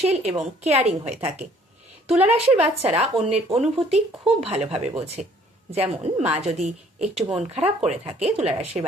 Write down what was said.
এবং কেয়ারিং হয়ে থাকে। তুলারাশির বাচ্চারা অন্যের অনুভূতি খুব ভালোভাবে বোঝে। যেমন মা যদি একটু মন খারাপ করে থাকে, তুলারাশির।